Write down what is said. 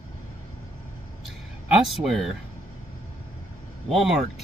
I swear, Walmart